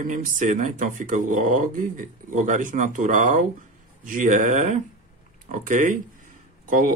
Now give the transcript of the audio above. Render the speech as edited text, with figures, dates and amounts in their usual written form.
MMC, né? Então fica log, logaritmo natural de E, ok?